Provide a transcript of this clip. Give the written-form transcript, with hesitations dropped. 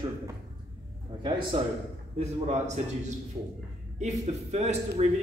Of them. Okay, so this is what I said to you just before. If the first derivative